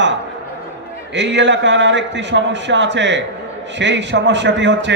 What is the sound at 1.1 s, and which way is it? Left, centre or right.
A man's voice, right.